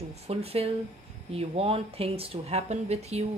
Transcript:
To fulfill. You want things to happen with you.